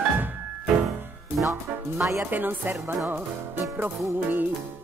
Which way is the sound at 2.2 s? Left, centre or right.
Right.